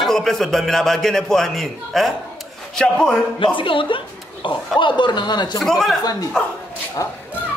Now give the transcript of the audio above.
Place bato bamela bagene mpo ya nini? Chapeau. Natika ngo te. Oyo abord na nga na tiango fandi.